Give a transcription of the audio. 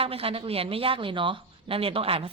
ากไหมคะนักเรียนไม่ยากเลยเนาะนักเรียนต้องอ่านภา